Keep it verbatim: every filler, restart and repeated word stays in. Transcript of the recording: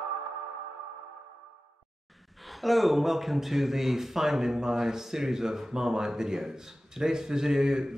Hello and welcome to the final in my series of Marmite videos. Today's video,